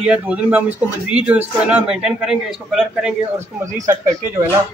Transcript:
है। 2 दिन में हम इसको मज़ीद जो इसको है ना मेंटेन करेंगे, इसको कलर करेंगे और इसको मज़ीद सेट करके जो है ना।